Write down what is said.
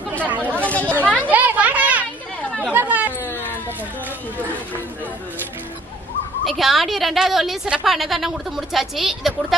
இன்னைக்கு ஆடி ரெண்டாவது வள்ளி சிறப்பாக அன்னதானம் கொடுத்து முடிச்சாச்சு. இதை கொடுத்த.